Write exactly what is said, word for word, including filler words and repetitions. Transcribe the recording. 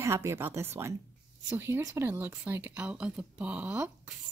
Happy about this one. So here's what it looks like out of the box.